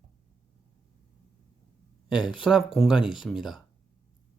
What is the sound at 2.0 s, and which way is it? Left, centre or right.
Speech, centre.